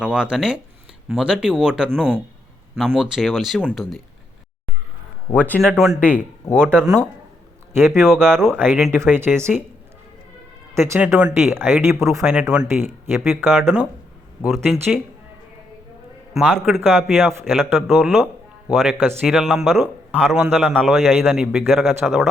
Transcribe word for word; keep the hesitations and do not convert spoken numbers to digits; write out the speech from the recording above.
తర్వాతనే మొదటి ఓటర్ను నమోదు చేయవలసి ఉంటుంది. వచ్చినటువంటి ఓటర్ను ఏపీఓ గారు ఐడెంటిఫై చేసి, తెచ్చినటువంటి ఐడి ప్రూఫ్ అయినటువంటి ఎపిక్ కార్డును గుర్తించి, marked copy of electoral రోల్లో వారి యొక్క సీరియల్ నంబరు ఆరు వందల నలభై ఐదు అని బిగ్గరగా చదవడం.